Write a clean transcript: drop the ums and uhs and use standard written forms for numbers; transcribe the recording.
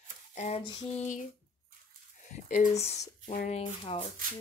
And he is learning how to